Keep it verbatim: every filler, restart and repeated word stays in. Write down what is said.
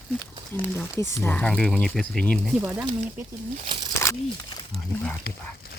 อันนี้ดอกที่สาม บอกทางเดินมันยังเป็นสิได้ยินนะ ที่บ่ดังมันยังเป็ดจริง อุ้ย อ่าอย่าปากอย่าปาก